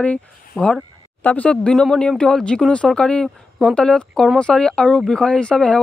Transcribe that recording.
ঘৰ। তাৰপিছত 2 নম্বৰ নিয়মটো হ'ল, যিকোনো চৰকাৰী মন্ত্ৰালয়ত কৰ্মচাৰী আৰু বিষয়া হিচাপে সেৱা।